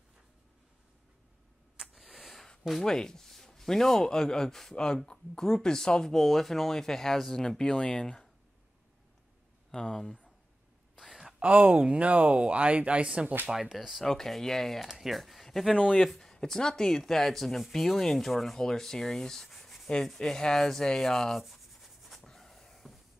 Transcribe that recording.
Well, wait. We know a group is solvable if and only if it has an abelian. Oh no, I simplified this. Okay, yeah, here. If and only if it's not that it's an abelian Jordan-Hölder series. It has a